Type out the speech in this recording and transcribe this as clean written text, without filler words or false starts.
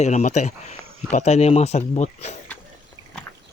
Namatay. Patay na yung mga sagbot.